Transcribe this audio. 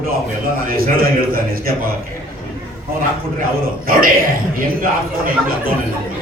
ಎಲ್ಲ ನಾನು ಹೆಸರು ಹೇಳ್ತಾನೆ ಎಸ್ಕೇಪ್ ಆಗಕ್ಕೆ. ಅವ್ರು ಹಾಕ್ಬಿಟ್ರೆ ಅವರು ನೋಡಿ ಹೆಂಗ ಹಾಕೊಂಡು ಹೆಂಗ ಅಂತವನೆ.